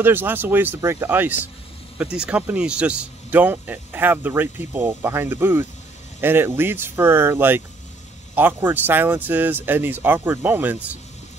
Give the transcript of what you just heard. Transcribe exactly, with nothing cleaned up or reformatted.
There's lots of ways to break the ice, but these companies just don't have the right people behind the booth, and it leads for like awkward silences and these awkward moments.